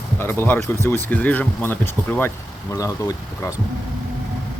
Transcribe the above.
Зараз болгарочкою всі усики зріжемо, можна підшпаклювати, можна готувати покраску.